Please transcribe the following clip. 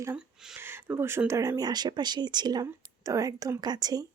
বসুন্ধরা আমি আশেপাশেই ছিলাম, তো একদম কাছেই।